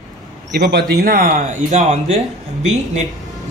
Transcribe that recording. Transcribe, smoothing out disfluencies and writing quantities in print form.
இப்போ பார்த்தீங்கன்னா இதான் வந்து பி நெட்.